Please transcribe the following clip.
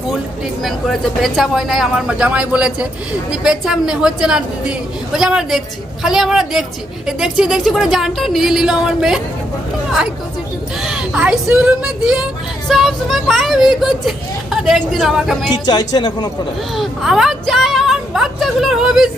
ফুল treatment করেছে, পেচ্ছাপ হয় নাই। আমার জামাই বলেছে যে পেচ্ছাপ হচ্ছে না দিদি, বলছে আমরা দেখছি, খালি আমরা দেখছি, এই দেখছি দেখছি করে জানটা নিয়ে নিল আমার মেয়ে। আইসিইউ রুমে দিয়ে সব সময় পায়ে ভিড় করছে। আর একদিন আমাকে মেয়ে কি চাইছেন এখন আপনারা? আমার চাই আমার বাচ্চাগুলোর ভবিষ্যৎ।